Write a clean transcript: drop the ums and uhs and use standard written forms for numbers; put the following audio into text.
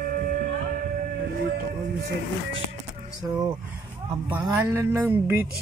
Nandito kami sa beach. So, ang pangalan ng beach.